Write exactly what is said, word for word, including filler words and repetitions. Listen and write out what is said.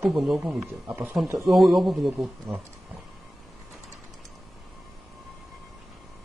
부분, 요 부분 있죠. 아빠 손, 요, 요 부분, 요 부분. 어.